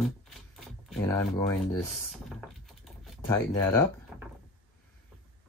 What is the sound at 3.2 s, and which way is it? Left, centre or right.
Speech, centre.